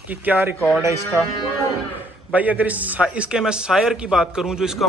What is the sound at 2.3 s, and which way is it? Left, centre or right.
A man's voice, right.